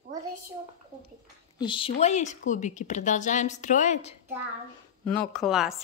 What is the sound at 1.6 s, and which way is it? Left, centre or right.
A woman's voice, centre.